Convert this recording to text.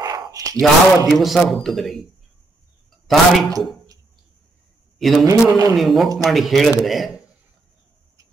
ಯಾವ ದಿವಸ ಹುಟ್ಟಿದ್ರಿ, ತಾರೀಕು, ಇದು ಮೂರನ್ನು ನೀವು ನೋಟ್ ಮಾಡಿ ಹೇಳಿದ್ರೆ.